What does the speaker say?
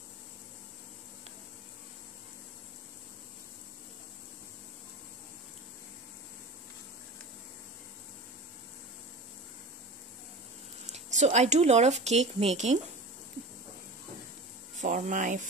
So I do a lot of cake making for my